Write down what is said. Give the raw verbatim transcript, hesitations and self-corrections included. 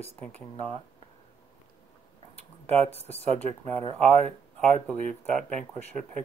Thinking not. That's the subject matter I, I believe that Bankwest should pick.